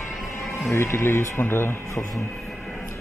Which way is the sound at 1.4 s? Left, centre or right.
Left.